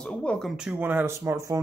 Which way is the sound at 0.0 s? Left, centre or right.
Centre.